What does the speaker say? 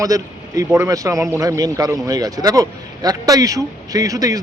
আমাদের এই বড় ম্যাচটা আমার মনে হয় মেন কারণ হয়ে গেছে। দেখো, একটা ইস্যু, সেই ইস্যুতে।